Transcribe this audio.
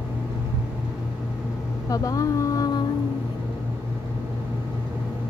Bye-bye.